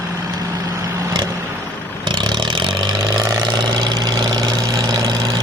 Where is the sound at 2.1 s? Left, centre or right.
Right.